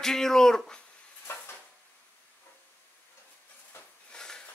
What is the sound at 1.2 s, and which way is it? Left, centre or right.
Dishes, left.